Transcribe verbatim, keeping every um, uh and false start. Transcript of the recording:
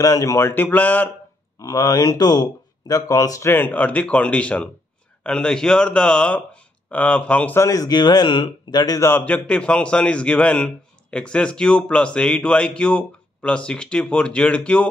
Lagrange multiplier uh, into the constraint or the condition. And the, here the uh, function is given, that is the objective function is given x cube plus eight y cube plus sixty-four z cube.